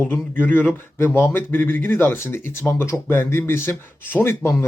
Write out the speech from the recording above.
Olduğunu görüyorum ve Muhammed Biribilgin idaresinde itmanda çok beğendiğim bir isim. Son itmanını